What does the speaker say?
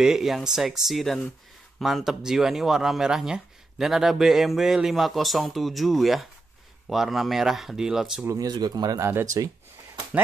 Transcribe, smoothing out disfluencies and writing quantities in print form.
Yang seksi dan mantep jiwa ini warna merahnya. Dan ada BMW 507 ya. Warna merah di lot sebelumnya juga kemarin ada cuy.